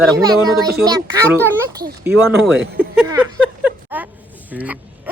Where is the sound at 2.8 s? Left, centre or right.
Centre.